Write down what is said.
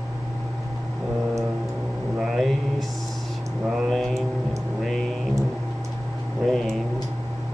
Rice, Rhine, rain, rain.